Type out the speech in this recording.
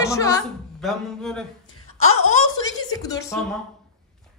Şu an. Ama nasıl ben bunu böyle Aa, olsun, ikisi dursun. Tamam.